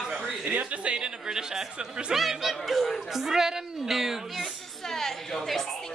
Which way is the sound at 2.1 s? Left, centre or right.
Centre.